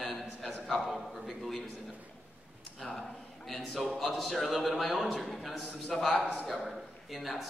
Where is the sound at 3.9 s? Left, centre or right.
Centre.